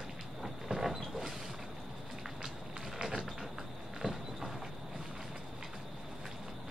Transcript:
(no speech)